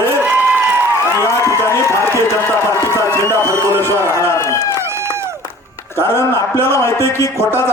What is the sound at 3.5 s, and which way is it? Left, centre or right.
Speech, right.